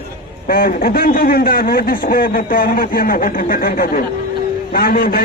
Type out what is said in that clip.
ಕುತಂತ್ರದಿಂದ notice ಮತ್ತು ಅನುಮತಿಯನ್ನು ಕೊಟ್ಟಿರ್ತಕ್ಕಂಥದ್ದು. ನಾನು.